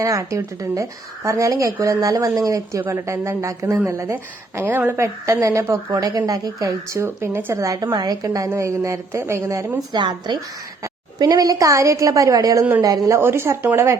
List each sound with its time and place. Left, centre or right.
0.0 s speech: right
2.9 s speech: right
4.5 s speech: right
4.9 s speech: right
7.6 s speech: right
7.9 s a woman's voice: right
8.4 s speech: right
9.9 s a woman's voice: right
11.2 s a woman's voice: right
13.1 s speech: right